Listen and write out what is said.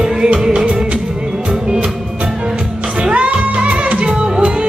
Spread your wings.